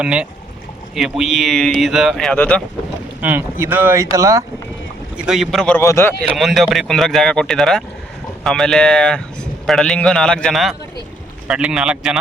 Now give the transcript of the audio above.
ಬನ್ನಿ. ಇದು ಯಾವ್ದದು? ಇದು ಐತಲ್ಲ, ಇದು ಇಬ್ರು ಬರ್ಬೋದು. ಇಲ್ಲಿ ಮುಂದೆ ಒಬ್ರಿಗೆ ಕುಂದ್ರಕ್ ಜಾಗ ಕೊಟ್ಟಿದ್ದಾರೆ. ಆಮೇಲೆ ಪೆಡಲಿಂಗು ನಾಲ್ಕು ಜನ, ಪೆಡ್ಲಿಂಗ್ ನಾಲ್ಕು ಜನ.